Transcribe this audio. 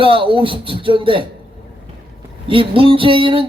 57조인데 이 문재인은.